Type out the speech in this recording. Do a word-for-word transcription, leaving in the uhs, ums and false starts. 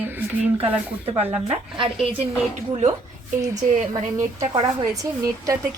Green colour করতে পারলাম না। আর এই যে নেটগুলো, এই যে মানে নেটটা করা হয়েছে, নেটটাতে।